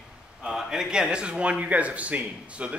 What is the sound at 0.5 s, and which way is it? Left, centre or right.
Speech, centre.